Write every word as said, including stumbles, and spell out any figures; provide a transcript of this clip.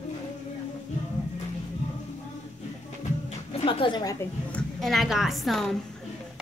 It's my cousin rapping. And I got some.